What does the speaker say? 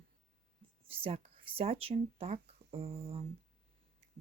всяких всячин, так.